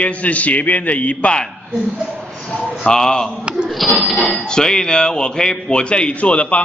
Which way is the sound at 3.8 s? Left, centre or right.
Centre.